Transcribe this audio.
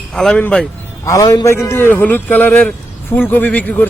আলামিন ভাই। আলামিন ভাই কিন্তু এই হলুদ কালারের ফুলকপি বিক্রি করছে।